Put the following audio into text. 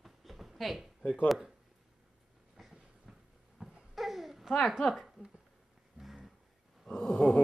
Hey. Hey, Clark. Clark, look.